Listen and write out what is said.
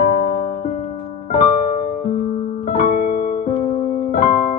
(no speech)